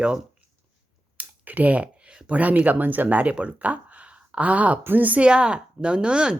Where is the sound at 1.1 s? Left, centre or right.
Right.